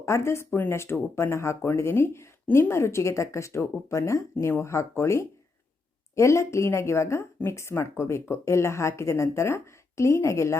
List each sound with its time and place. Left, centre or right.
0.0 s speech: left